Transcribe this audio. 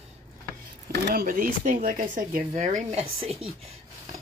Remember, these things, like I said, get very messy.